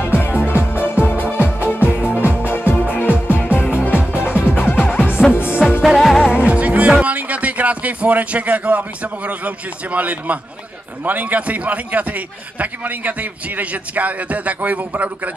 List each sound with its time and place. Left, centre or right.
0.0 s music: left
5.8 s music: centre
6.3 s music: centre
7.0 s speech: right
9.9 s a man's voice: right